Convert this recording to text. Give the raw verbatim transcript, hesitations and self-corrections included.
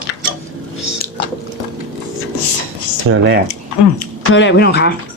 เทื่อแรก อืมเธอแรกพี่น้องคะ